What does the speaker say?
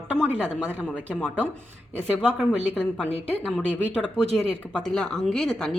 மொட்டை மாடியில் அது மாதிரி நம்ம வைக்க மாட்டோம். செவ்வாய்க்கிழமை வெள்ளிக்கிழமை பண்ணிவிட்டு நம்முடைய வீட்டோட பூஜை அறை இருக்குது பார்த்தீங்களா, அங்கேயே இந்த தண்ணி.